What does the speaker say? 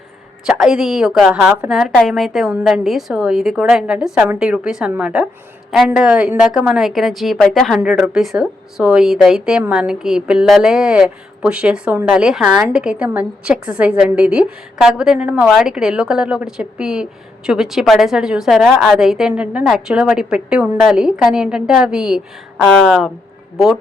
ఇది ఒక half an hour time అయితే ఉందండి. సో ఇది కూడా ఏంటంటే 70 రూపీస్ అనమాట. అండ్ ఇందాక మనం ఎక్కిన జీప్ అయితే 100 రూపీస్. సో ఇదైతే మనకి పిల్లలే పుష్ చేస్తూ ఉండాలి. హ్యాండ్కి అయితే మంచి ఎక్సర్సైజ్ అండి ఇది. కాకపోతే ఏంటంటే మా వాడు ఇక్కడ ఎల్లో కలర్లో ఒకటి చెప్పి చూపించి పడేసాడు చూసారా. అదైతే ఏంటంటే యాక్చువల్గా వాటికి పెట్టి ఉండాలి, కానీ ఏంటంటే అవి బోట్.